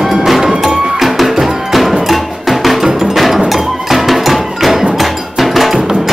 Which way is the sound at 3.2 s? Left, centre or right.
Centre.